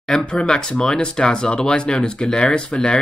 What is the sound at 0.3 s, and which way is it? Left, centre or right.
Speech, left.